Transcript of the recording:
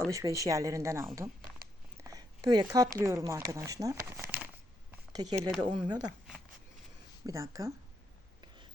Alışveriş yerlerinden aldım. Böyle katlıyorum arkadaşlar. Tek elle de olmuyor da. Bir dakika.